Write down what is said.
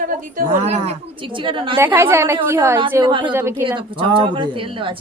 দেখাই যায় না কি হয়, যে উঠে যাবে কিনা। চপচপা করে তেল দেওয়া আছে।